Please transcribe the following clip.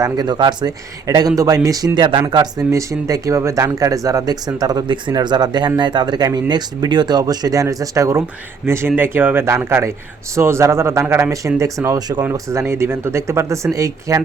ধান কিন্তু কাটছে। এটা কিন্তু ভাই মেশিন দিয়ে ধান কাটছে। মেশিন দিয়ে কীভাবে ধান কাটে যারা দেখছেন তারা তো দেখছেন, আর যারা দেখেন নাই তাদেরকে আমি নেক্সট ভিডিওতে অবশ্যই দেখানোর চেষ্টা করুম মেশিন দিয়ে কীভাবে ধান কাটে। সো যারা যারা ধান কাটা মেশিন দেখছেন অবশ্যই কমেন্ট বক্সে জানিয়ে দিবেন। তো দেখতে পারতেছেন এইখান।